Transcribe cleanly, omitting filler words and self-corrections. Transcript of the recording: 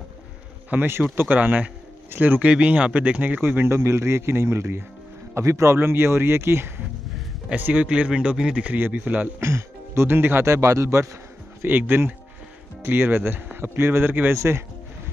हमें शूट तो कराना है, इसलिए रुके भी हैं यहाँ पे देखने के लिए कोई विंडो मिल रही है कि नहीं मिल रही है। अभी प्रॉब्लम ये हो रही है कि ऐसी कोई क्लियर विंडो भी नहीं दिख रही है अभी फ़िलहाल। 2 दिन दिखाता है बादल बर्फ़, फिर एक दिन क्लियर वेदर। अब क्लियर वेदर की वजह से।